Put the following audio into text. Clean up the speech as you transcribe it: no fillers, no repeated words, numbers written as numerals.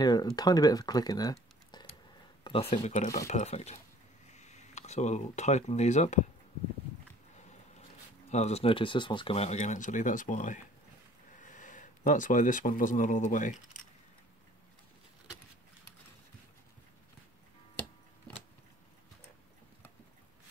Hear a tiny bit of a click in there, but I think we've got it about perfect. So we'll tighten these up. I've just noticed this one's come out again actually, that's why. That's why this one wasn't on all the way.